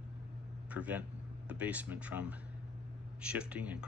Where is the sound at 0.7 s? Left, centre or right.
Centre.